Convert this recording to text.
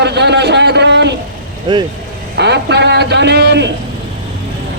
জনসাধারণ, আপনারা জানেন।